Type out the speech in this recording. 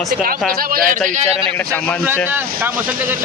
मस्त आता जायचा विचार आहे ना इकडे कामांचं. काम असेल तर.